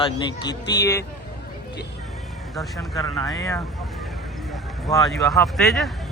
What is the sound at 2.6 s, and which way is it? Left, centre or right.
Speech, centre.